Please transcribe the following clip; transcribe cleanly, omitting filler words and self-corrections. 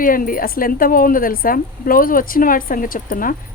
అండి. అసలు ఎంత బాగుందో తెలుసా? బ్లౌజ్ వచ్చిన వాటి సంగతి చెప్తున్నా.